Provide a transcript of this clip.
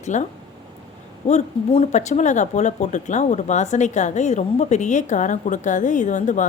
ஒரு 3 பச்சை மிளகாய் போல் போட்டுக்கலாம், ஒரு வாசனைக்காக. இது ரொம்ப பெரிய காரம் கொடுக்காது. இது வந்து.